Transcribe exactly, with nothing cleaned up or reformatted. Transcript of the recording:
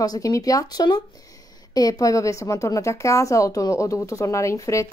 Cose che mi piacciono. E poi vabbè, siamo tornati a casa, ho, to- ho dovuto tornare in fretta.